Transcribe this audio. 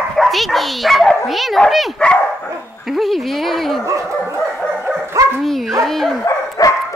Chiqui. Bien, hombre. Muy bien. Muy bien.